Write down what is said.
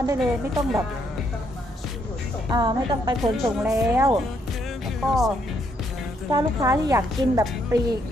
ได้เลยไม่ต้องแบบ ไม่ต้องไปขนส่งแล้ว แล้วก็ ถ้าลูกค้าที่อยากกินแบบปลีก